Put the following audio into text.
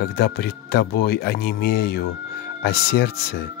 Когда пред тобой онемею, а сердце.